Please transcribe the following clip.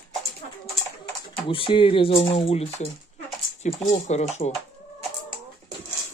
Гусей резал на улице. Тепло, хорошо.